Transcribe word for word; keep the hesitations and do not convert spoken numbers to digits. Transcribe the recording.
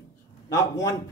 Not one.